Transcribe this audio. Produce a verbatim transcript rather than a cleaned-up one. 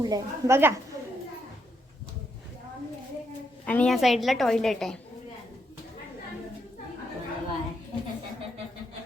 बघा, आणि या साईडला टॉयलेट आहे.